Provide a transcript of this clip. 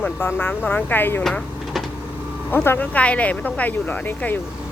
เหมือนตอนนั้น ตอนนั้นไกลอยู่นะ โอ้ตอนนั้นก็ไกลแหละไม่ต้องไกลอยู่หรอกอันนี้ไกลอยู่